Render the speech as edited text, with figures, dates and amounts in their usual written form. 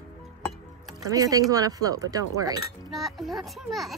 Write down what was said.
Some of your things want to float, but don't worry. Not too much.